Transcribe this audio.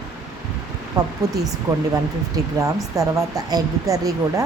పప్పు తీసుకోండి 150 గ్రామ్స్. తర్వాత ఎగ్ కర్రీ కూడా.